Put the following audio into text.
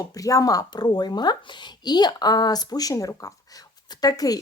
Пряма пройма і спущений рукав. В такий